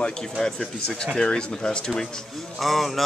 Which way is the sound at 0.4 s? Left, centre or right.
Centre.